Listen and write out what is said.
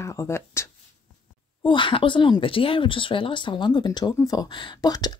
Out of it. Oh, that was a long video. I just realised how long I've been talking for. But